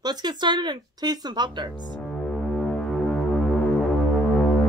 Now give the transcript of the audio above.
Let's get started and taste some Pop-Tarts.